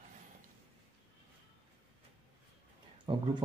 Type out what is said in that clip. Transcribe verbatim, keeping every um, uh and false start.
A group.